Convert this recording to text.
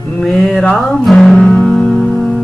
मेरा मन।